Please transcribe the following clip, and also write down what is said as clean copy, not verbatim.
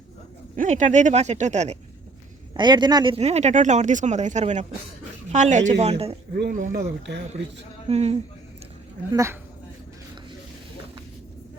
ఇట్లాంటిది అయితే బాగా సెట్ అవుతుంది. 7 దినాలు ఇటు ఇటు ఒకటి తీసుకొని పోతాం ఈసారి పోయినప్పుడు. హాల్లో వచ్చి బాగుంటుంది. రూమ్లో ఉండదు ఒకటి అప్పుడు ఇచ్చి. ఇందా.